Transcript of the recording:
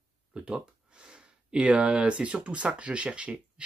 le top. Et c'est surtout ça que je cherchais.